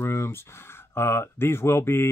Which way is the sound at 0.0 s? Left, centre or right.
Left.